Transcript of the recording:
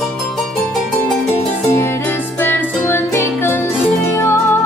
Si eres verso en mi canción.